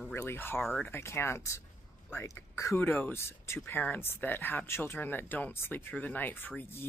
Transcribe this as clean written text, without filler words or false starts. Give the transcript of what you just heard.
Really hard. I can't, like, kudos to parents that have children that don't sleep through the night for years.